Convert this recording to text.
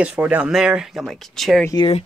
PS4 down there. Got my chair here.